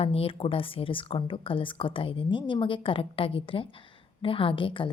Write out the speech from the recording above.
ನೀರು ಕೂಡ ಸೇರಿಸ್ಕೊಂಡು ಕಲಿಸ್ಕೊತಾ ಇದ್ದೀನಿ. ನಿಮಗೆ ಕರೆಕ್ಟಾಗಿದ್ದರೆ ಹಾಗೆ.